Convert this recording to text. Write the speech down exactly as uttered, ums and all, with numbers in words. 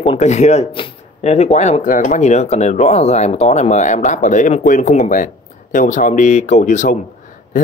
Con cây đây. Thế quái là các bác nhìn nó cần này rõ là dài mà to này mà em đáp ở đấy em quên không cầm về. Thế hôm sau em đi cầu trên sông. Thế.